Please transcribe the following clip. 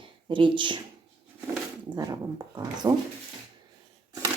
Річ. Зараз вам покажу.